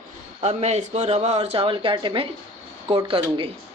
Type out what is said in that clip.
अब मैं इसको रवा और चावल के आटे में कोट करूँगी।